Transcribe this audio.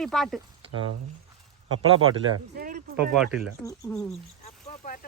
പാട്ട്. ആ, അപ്പളാ പാട്ടില്ലേ? ഇപ്പൊ പാട്ടില്ല.